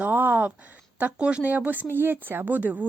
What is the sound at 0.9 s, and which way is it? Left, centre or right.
Speech, right.